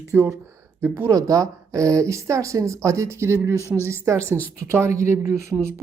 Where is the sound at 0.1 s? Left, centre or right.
Right.